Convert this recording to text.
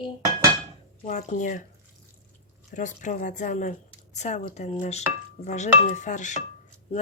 I ładnie rozprowadzamy cały ten nasz warzywny farsz.